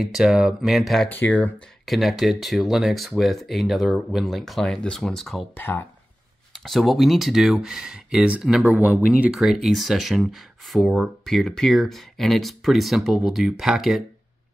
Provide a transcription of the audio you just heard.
Manpack here connected to Linux with another WinLink client. This one's called Pat. So what we need to do is, number one, we need to create a session for peer-to-peer, and it's pretty simple. We'll do packet.